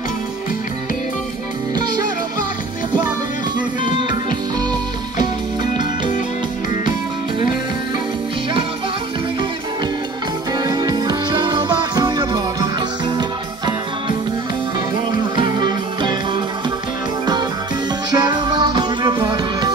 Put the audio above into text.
Shadowboxing the apocalypse. Shadowboxing again. Shadowboxing the apocalypse. Wandering the land. Shadowboxing the apocalypse.